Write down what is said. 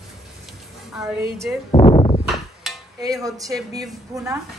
আর এই যে এই হচ্ছে বিফ ভুনা।